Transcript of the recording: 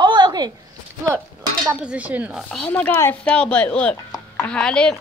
Oh, okay. Look at that position. Oh my god, I fell, but look, I had it.